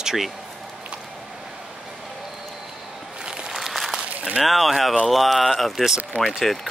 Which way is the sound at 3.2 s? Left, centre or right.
Right.